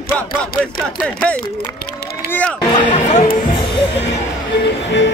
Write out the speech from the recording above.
Rock, rock, Wisconsin, hey! Yeah.